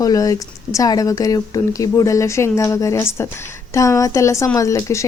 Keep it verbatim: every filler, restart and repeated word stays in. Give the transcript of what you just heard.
एक झाड वगैरे उपटून की बुडाला शेंगा वगैरे असतात, तेव्हा त्याला समजलं की.